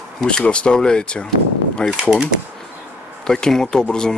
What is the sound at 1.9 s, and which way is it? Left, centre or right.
Speech, centre.